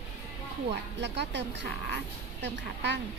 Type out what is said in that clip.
ขวดแล้วก็เติมขาตั้ง